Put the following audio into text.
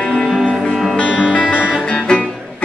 (no speech)